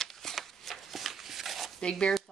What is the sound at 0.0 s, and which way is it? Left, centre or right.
Shuffling cards, centre.